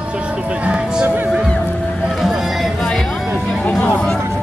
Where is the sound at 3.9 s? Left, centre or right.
Centre.